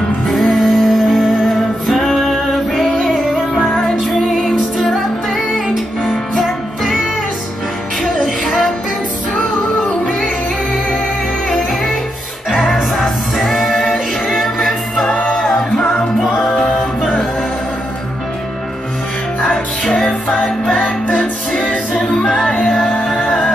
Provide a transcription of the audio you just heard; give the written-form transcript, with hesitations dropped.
Never in my dreams did I think that this could happen to me. As I stand here before my woman, I can't fight back the tears in my eyes.